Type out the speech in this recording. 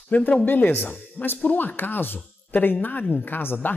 Leandrão, beleza, mas por um acaso, treinar em casa dá